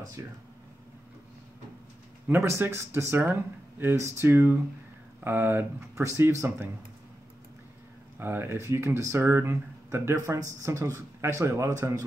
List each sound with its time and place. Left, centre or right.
2.2 s speech: right
8.2 s speech: right